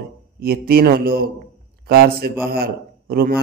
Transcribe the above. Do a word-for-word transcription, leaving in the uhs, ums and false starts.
ये तीनों लोग कार से बाहर रुमाल।